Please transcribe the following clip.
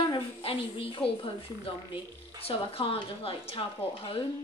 Don't have any recall potions on me, so I can't just like teleport home.